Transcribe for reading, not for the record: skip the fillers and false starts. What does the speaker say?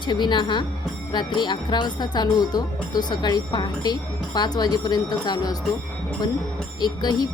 छबिना हा रात्री 11 वाजता चालू होतो, तो सकाळी पहाटे 5 वाजेपर्यंत चालू असतो, पण एकही.